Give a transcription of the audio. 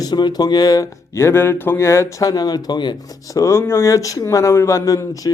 말씀을 통해, 예배를 통해, 찬양을 통해 성령의 충만함을 받는 주.